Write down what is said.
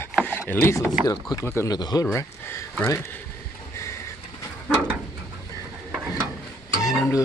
At least let's get a quick look under the hood, right? Right? And under the